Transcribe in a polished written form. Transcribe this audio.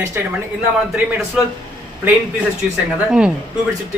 Next item అండి. ఇందా మనం 3 మీటర్స్ లో ప్లెయిన్ పీసెస్ చూసాం కదా, 2 బిట్స్.